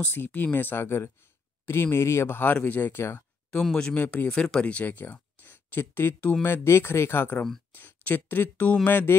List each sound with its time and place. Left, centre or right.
0.0 s speech: left
3.9 s speech: left